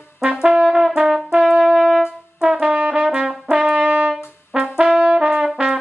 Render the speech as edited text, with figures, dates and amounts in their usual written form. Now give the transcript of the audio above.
(no speech)